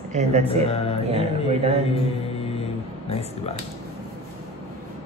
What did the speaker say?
And that's it. Yeah, we're done. Nice, diba?